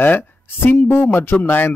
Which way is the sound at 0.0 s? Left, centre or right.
Left.